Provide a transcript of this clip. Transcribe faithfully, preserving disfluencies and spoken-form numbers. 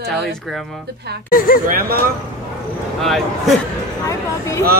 Sally's grandma. The pack. Grandma? Hi. Hi, Bobby. Uh,